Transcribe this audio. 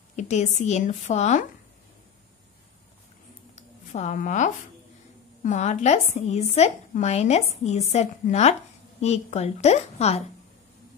It is in form of modulus z minus z naught equal to r.